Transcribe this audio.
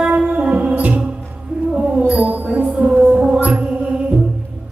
น รูปสวยๆ